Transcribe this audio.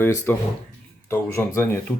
Jest to urządzenie tutaj.